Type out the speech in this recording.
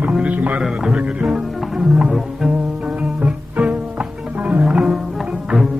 Fili Sumare na debe ke di.